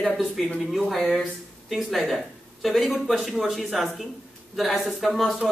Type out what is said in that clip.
Up to speed, maybe new hires, things like that. So a very good question what she is asking. That as a ScrumMaster